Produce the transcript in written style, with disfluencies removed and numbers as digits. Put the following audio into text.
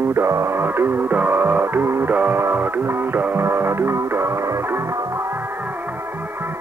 Da do da do da do da do da do.